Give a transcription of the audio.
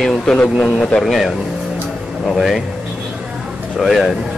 Yung tunog ng motor ngayon. Okay. So, ayan.